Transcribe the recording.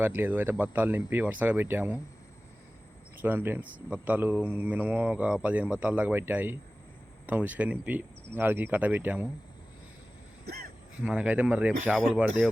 ఆగట్లేదు. అయితే బత్తాలు నింపి వరుసగా పెట్టాము. చూడండి ఫ్రెండ్స్, బత్తాలు మినిమం ఒక 15 బత్తాల దాకా పెట్టాయి. మొత్తం ఇసుక నింపి వాడికి కట్టబెట్టాము. మనకైతే మరి రేపు చేపలు పడితే.